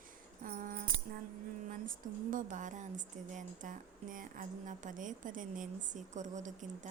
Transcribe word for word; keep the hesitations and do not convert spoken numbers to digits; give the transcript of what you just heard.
ನನ್ನ ಮನಸ್ಸು ತುಂಬ ಭಾರ ಅನ್ನಿಸ್ತಿದೆ ಅಂತ ನೆ ಅದನ್ನು ಪದೇ ಪದೇ ನೆನೆಸಿ ಕೊರಗೋದಕ್ಕಿಂತ.